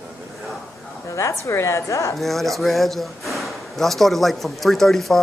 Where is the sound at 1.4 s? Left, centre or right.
Left.